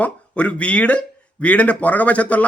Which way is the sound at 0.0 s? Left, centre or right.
Left.